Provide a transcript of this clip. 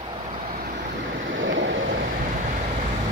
(no speech)